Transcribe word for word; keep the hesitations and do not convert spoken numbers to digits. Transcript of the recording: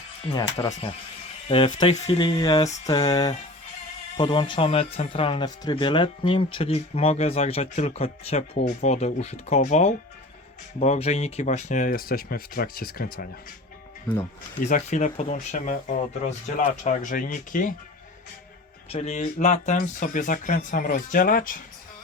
Nie, teraz nie. Y, W tej chwili jest y, podłączone centralne w trybie letnim, czyli mogę zagrzać tylko ciepłą wodę użytkową, bo grzejniki właśnie jesteśmy w trakcie skręcania. No. I za chwilę podłączymy od rozdzielacza grzejniki, czyli latem sobie zakręcam rozdzielacz.